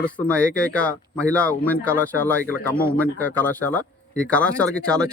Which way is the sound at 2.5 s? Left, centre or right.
Left.